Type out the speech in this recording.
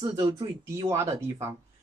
四周最低洼的地方。